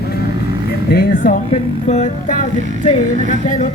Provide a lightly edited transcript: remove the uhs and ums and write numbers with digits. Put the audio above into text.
ที่สองเป็นเบอร์ 94 นะครับใช้รถ